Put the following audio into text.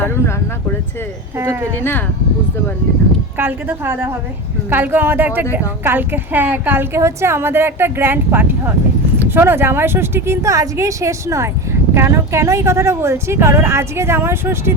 দারুণ রান্না করেছে, তুই তো খেলি না, বুঝতে পারলি না। কালকে তো খাওয়া দাওয়া হবে। কালকে আমাদের একটা কালকে, হ্যাঁ কালকে হচ্ছে আমাদের একটা গ্র্যান্ড পার্টি হবে। শোনো, জামাই ষষ্ঠী কিন্তু আজকেই শেষ নয়। কেন কেন এই কথাটা বলছি, কারণ আজকে জামাই ষষ্ঠী।